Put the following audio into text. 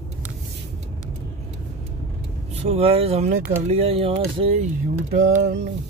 So guys हमने कर लिया यहाँ से यू टर्न।